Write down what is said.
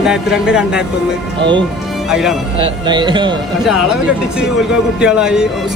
2002 2001 അതിലാണ്. പക്ഷെ ആളെ കെട്ടിച്ച് ഓൽക്ക് കുട്ടികളായി.